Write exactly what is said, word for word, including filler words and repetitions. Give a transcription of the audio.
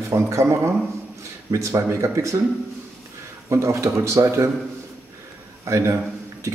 Frontkamera mit zwei Megapixeln und auf der Rückseite eine